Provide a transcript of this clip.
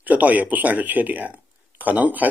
这倒也不算是缺点，可能还。